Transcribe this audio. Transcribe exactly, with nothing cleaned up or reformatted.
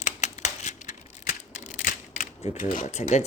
그 마찬가지.